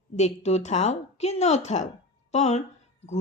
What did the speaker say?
દેખતો થાવ કે ન થાવ, પણ.